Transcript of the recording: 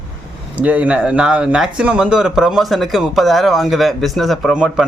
நான் மேக்ஸிமம் வந்து ஒரு ப்ரொமோஷனுக்கு 30,000 வாங்குவேன், பிஸ்னஸை ப்ரொமோட்.